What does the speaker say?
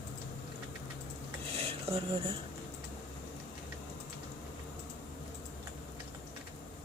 Şuralar böyle.